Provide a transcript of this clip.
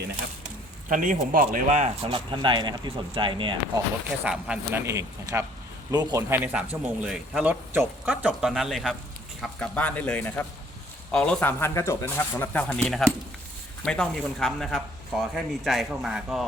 นะครับ คันนี้ผมบอกเลยว่าสำหรับท่านใดนะครับที่สนใจเนี่ยออกรถแค่ 3,000 เท่านั้นเองนะครับรู้ผลภายใน 3 ชั่วโมงเลย ถ้ารถจบก็จบตอนนั้นเลยครับขับกลับบ้านได้เลยนะครับ ออกรถ 3,000 ก็จบแล้วนะครับสำหรับเจ้าคันนี้นะครับ ไม่ต้องมีคนค้ำนะครับ ขอแค่มีใจเข้ามาก็